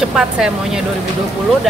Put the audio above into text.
Cepat saya maunya 2020.